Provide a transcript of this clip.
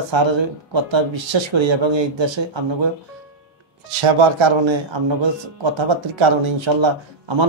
স্যারের কথা বিশ্বাস করি এবং এই দেশে আপনাকে সেবার কারণে, আপনাদের কথাবার্তার কারণে ইনশাল্লাহ আমার।